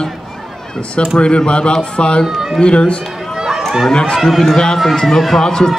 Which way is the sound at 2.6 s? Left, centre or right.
Left.